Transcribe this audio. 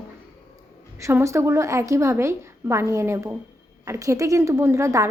সমস্তগুলো একইভাবেই বানিয়ে নেব। আর খেতে কিন্তু বন্ধুরা দারুণ।